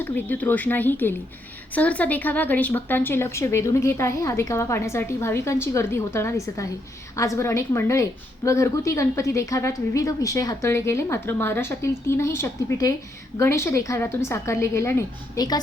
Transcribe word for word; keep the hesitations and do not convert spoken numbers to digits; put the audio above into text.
विद्युत रोषणाई केली. सहरचा देखावा गणेश भक्तांचे लक्ष वेधून घेत आहे. हा देखावा पाहण्यासाठी भाविकांची गर्दी होताना दिसत आहे. आजवर अनेक मंडळे व घरगुती गणपती देखाव्यात विविध विषय हाताळले गेले, मात्र महाराष्ट्रातील तीनही शक्तिपीठे गणेश देखाव्यातून साकारले गेल्याने एका.